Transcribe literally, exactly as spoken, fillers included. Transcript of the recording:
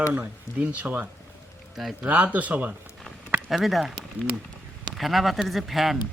নয়, দিন সবার, তাই তো। রাতও সবার। আবিদা, হুম। ফেনা ভাতের যে ফ্যান।